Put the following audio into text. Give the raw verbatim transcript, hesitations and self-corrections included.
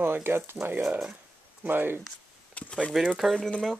I got my, uh, my like video card in the mail.